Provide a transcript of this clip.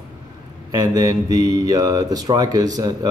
And then the strikers,